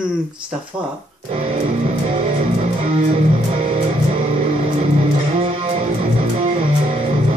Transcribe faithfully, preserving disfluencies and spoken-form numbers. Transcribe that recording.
Stuff up.